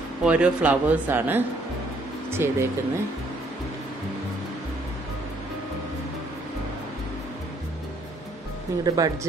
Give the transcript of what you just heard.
ഓരോ ഫ്ലവേഴ്സാണ് ചെയ്തേക്കുന്നത്. നിങ്ങളുടെ ബഡ്ജറ്റ്.